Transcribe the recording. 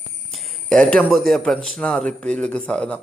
ഏറ്റവും പുതിയ പെൻഷൻ അറിയിപ്പിലേക്ക് സ്വാഗതം.